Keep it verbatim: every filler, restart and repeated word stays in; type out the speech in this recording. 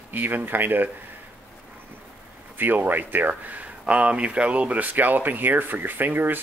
even kind of feel right there. Um, you've got a little bit of scalloping here for your fingers.